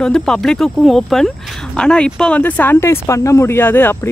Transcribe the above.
வந்து பப்ளிக்குக்கும் ஓப்பன். ஆனால் இப்போ வந்து சானிடைஸ் பண்ண முடியாது. அப்படி.